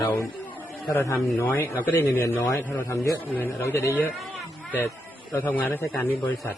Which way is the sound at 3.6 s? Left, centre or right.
Left.